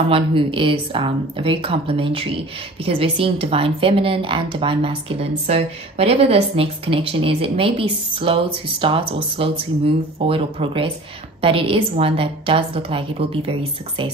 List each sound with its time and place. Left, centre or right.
0.1 s speech: right